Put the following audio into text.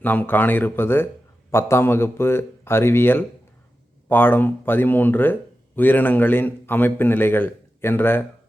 நாம் காண இருப்பது 10ஆம் வகுப்பு அறிவியல் பாடம் 13 உயிரினங்களின் அமைப்பு நிலைகள் என்ற.